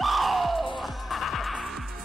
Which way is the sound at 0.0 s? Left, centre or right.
Centre.